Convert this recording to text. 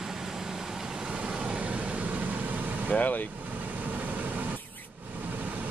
Kelly.